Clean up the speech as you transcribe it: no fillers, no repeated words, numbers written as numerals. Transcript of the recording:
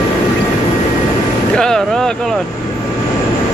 Caraca, lá.